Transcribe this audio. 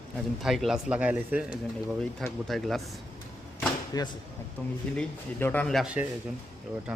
একজন Thai glass লাগাই লাইছে, এই জন্য এভাবেই থাকবো থাই গ্লাস, ঠিক আছে? একদম ইজিলি এটাও টানলে আসে, এই জন্য এভাবে।